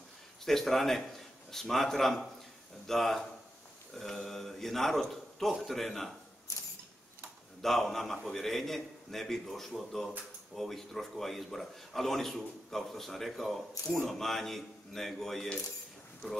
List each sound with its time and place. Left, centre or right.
0.5 s a man's voice: centre
6.5 s mechanisms: left
7.6 s a man's voice: centre